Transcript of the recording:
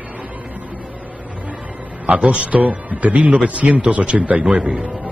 Agosto de 1989.